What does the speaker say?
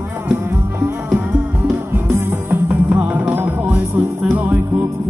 ข้ารอคอยสนใจลอยคม